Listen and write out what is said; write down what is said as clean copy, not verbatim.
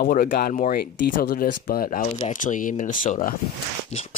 I would have gone more in detail to this, but I was actually in Minnesota. Just.